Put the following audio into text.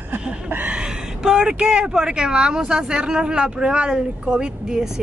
¿Por qué? Porque vamos a hacernos la prueba del COVID-19.